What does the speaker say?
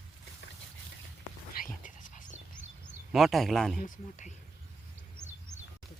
मोठा आहे का लहान आहे? मस्त मोठा आहे.